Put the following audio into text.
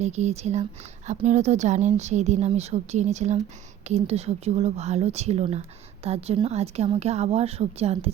গিয়েছিলাম। আপনারা তো জানেন সেই দিন আমি সবজি এনেছিলাম, কিন্তু সবজিগুলো ভালো ছিল না। তার জন্য আজকে আমাকে আবার সবজি আনতে।